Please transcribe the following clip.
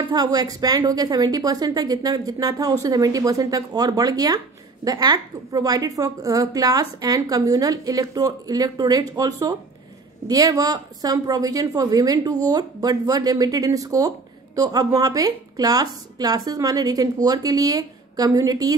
था वो एक्सपेंड हो गया 70% तक, जितना जितना था उससे 70% तक और बढ़ गया। The act provided for class and communal electorates also. There were some provision for women to vote but were limited in scope. तो अब वहाँ पे क्लासेस माने rich and poor के लिए, कम्युनिटीज।